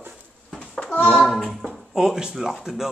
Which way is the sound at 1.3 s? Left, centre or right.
Centre.